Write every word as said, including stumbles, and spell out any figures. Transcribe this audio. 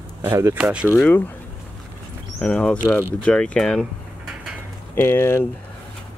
I have the Trasharoo, and I also have the jerry can, and